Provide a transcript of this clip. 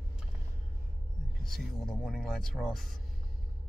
You can see all the warning lights are off.